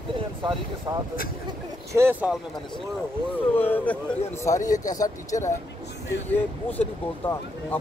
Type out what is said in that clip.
अंसारी के साथ 6 साल में मैंने सीखा। ये अंसारी एक ऐसा टीचर है कि ये मुंह से नहीं बोलता।